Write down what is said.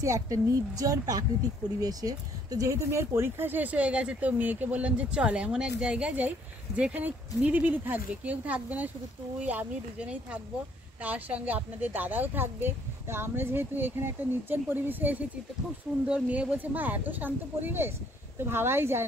একটা নির্জন প্রাকৃতিক পরিবেশে। তো যেহেতু মেয়ের পরীক্ষা শেষ হয়ে গেছে, তো মেয়েকে বললাম যে চল এমন এক জায়গায় যাই যেখানে নিরিবিলি থাকবে, কেউ থাকবে না, শুধু তুই আমি দুজনেই থাকবো, তার সঙ্গে আপনাদের দাদাও থাকবে। তো আমরা যেহেতু এখানে একটা নির্জন পরিবেশে এসেছি, তো খুব সুন্দর। মেয়ে বলছে মা এত শান্ত পরিবেশ তো ভাবাই যায়।